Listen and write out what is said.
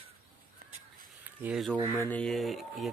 ये जो मैंने ये।